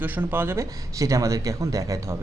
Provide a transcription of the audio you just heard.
Equation পাওয়া যাবে সেটা আমাদেরকে এখন দেখাইতে হবে।